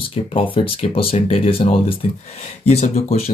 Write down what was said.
के प्रॉफिट्स के percentages and all this thing, ये सब जो क्वेश्चन।